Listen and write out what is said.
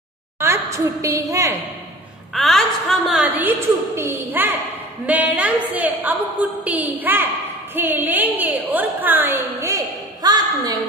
आज छुट्टी है, आज हमारी छुट्टी है, मैडम से अब कुट्टी है, खेलेंगे और खाएंगे, हाथ न।